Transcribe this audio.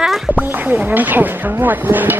นี่คือน้ำแข็งทั้งหมดเลยนะ